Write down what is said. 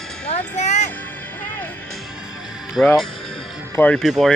Loves it. Hey. Well, party people are